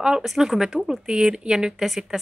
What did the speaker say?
silloin, kun me tultiin, ja nyt sitten.